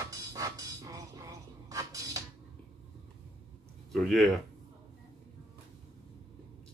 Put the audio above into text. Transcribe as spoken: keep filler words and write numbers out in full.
So yeah.